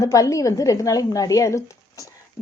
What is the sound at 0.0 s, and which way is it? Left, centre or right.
A woman's voice, left.